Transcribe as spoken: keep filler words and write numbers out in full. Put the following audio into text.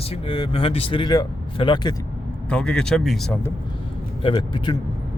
E, mühendisleriyle felaket dalga geçen bir insandım. Evet, bütün